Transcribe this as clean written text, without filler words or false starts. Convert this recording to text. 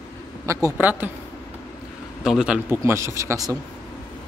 Na cor prata, dá um detalhe um pouco mais de sofisticação.